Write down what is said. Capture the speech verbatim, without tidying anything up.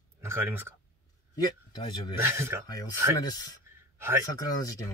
なんかありますか？いえ、大丈夫です。大丈夫ですか？はい、おすすめです。はい。桜の時期に。